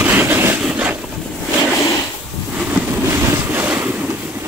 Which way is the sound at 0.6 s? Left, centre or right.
Centre.